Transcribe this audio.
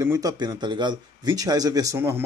Muito a pena, tá ligado? R$ 20 a versão normal.